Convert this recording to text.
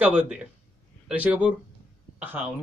का बर्थडे। ऋषि कपूर, हाँ।